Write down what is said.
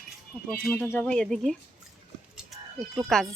প্রথমত যাবো এদিকে একটু কাজ।